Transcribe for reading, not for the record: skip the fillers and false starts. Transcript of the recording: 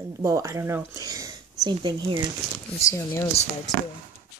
Well, I don't know. Same thing here. You see on the other side too.